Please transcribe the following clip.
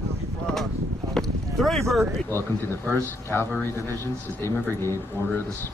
Three burpees. Welcome to the 1st Cavalry Division Sustainment Brigade Order of the